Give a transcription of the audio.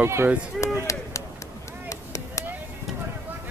Chris.